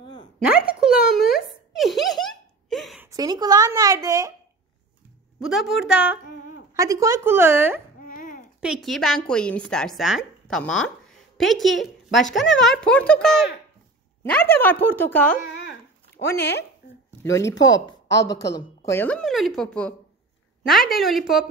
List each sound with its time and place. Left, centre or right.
0.0 s a sound: centre
0.7 s a sound: centre
3.1 s speech: centre
5.4 s a woman's voice: centre
8.0 s babbling: left
8.5 s a woman's voice: centre
15.5 s a sound: left
16.2 s a woman's voice: centre
17.7 s a woman's voice: centre